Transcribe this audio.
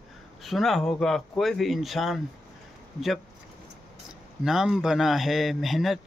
सुना होगा, कोई भी इंसान जब नाम बना है, मेहनत।